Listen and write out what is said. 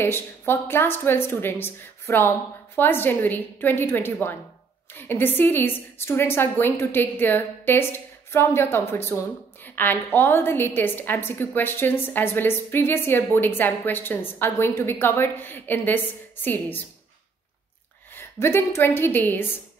For class 12 students from 1st January 2021. In this series, students are going to take their test from their comfort zone, and all the latest MCQ questions as well as previous year board exam questions are going to be covered in this series. Within 20 days,